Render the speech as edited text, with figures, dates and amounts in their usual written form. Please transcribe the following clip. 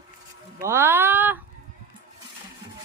Ba?